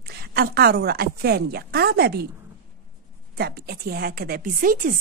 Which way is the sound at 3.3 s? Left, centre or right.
Right.